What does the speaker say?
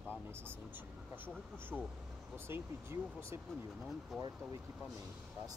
tá? Nesse sentido. O cachorro puxou, você impediu, você puniu, não importa o equipamento, tá?